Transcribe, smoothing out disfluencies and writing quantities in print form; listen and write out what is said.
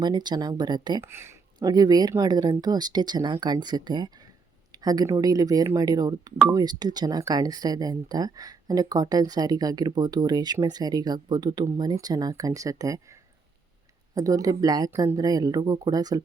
ಚೆನ್ನಾಗಿ ಬರುತ್ತೆ. ಹಾಗೆ ವೇರ್ ಮಾಡಿದ್ರಂತೂ ಅಷ್ಟೇ ಚೆನ್ನಾಗಿ ಕಾಣಿಸುತ್ತೆ. ಹಾಗೆ ನೋಡಿ, ಇಲ್ಲಿ ವೇರ್ ಮಾಡಿರೋರ್ದು ಎಷ್ಟು ಚೆನ್ನಾಗಿ ಕಾಣಿಸ್ತಾ ಇದೆ ಅಂತ. ಅಂದರೆ ಕಾಟನ್ ಸ್ಯಾರಿಗಾಗಿರ್ಬೋದು, ರೇಷ್ಮೆ ಸ್ಯಾರಿಗಾಗ್ಬೋದು, ತುಂಬಾ ಚೆನ್ನಾಗಿ ಕಾಣಿಸುತ್ತೆ. ಅದು ಅಲ್ಲದೆ ಬ್ಲ್ಯಾಕ್ ಅಂದರೆ ಎಲ್ರಿಗೂ ಕೂಡ ಸ್ವಲ್ಪ.